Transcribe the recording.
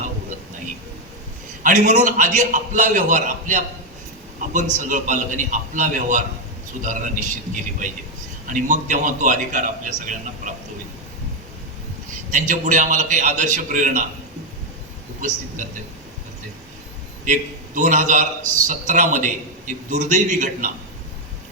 उरत नाही. आणि म्हणून आधी आपला व्यवहार, आपण सगळं पालकांनी आपला व्यवहार सुधारणा निश्चित केली पाहिजे आणि मग तेव्हा तो अधिकार आपल्या सगळ्यांना प्राप्त होईल. त्यांच्या पुढे आम्हाला काही आदर्श प्रेरणा उपस्थित करते. एक 2017मध्ये एक दुर्दैवी घटना.